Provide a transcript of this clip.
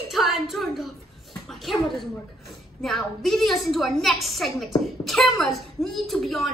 Time turned off. My camera doesn't work. Now, leading us into our next segment, cameras need to be on.